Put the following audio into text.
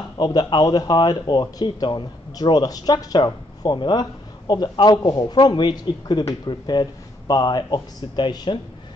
Of the aldehyde or ketone, draw the structural formula of the alcohol from which it could be prepared by oxidation.